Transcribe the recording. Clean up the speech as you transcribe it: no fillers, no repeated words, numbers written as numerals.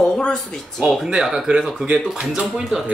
억울할 수도 있지. 근데 약간 그래서 그게 또 관전 포인트가.